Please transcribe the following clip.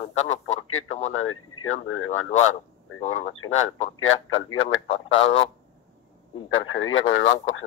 Comentarnos por qué tomó la decisión de devaluar el gobierno nacional, por qué hasta el viernes pasado intercedía con el Banco.